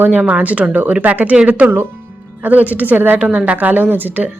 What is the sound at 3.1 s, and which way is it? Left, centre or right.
Speech, right.